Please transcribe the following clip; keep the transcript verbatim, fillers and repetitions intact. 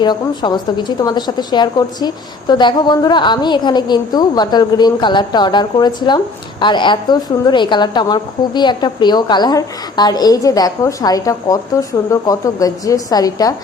কীরকম সমস্ত কিছুই তোমাদের সাথে শেয়ার করছি। তো দেখো বন্ধুরা, আমি এখানে কিন্তু বাটল গ্রিন কালারটা অর্ডার করেছিলাম, আর এত সুন্দর এই কালারটা আমার খুবই একটা প্রিয় কালার। আর এই যে দেখো শাড়িটা কত সুন্দর, কত গর্জিয়াস শাড়িটা।